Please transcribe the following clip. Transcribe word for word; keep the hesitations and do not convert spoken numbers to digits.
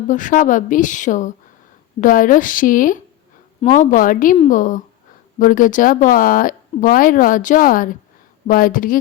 সবা বিশ্ব, ডয়রস্যি ম ব ডিম্ব, বর্গে জ বয় র জ্বর, বয় দীর্ঘ।